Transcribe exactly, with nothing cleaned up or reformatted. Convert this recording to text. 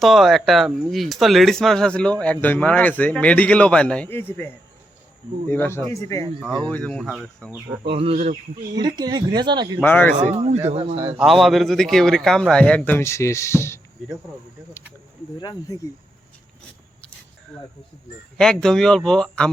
তো একটা ই তো লেডিস মানুষ আছিল, একদমই মারা গেছে, মেডিকেলও পায় নাই। এবার সব মারা গেছে। আমাদের যদি কেউ কামড়ায় একদমই শেষ, একদমই অল্প।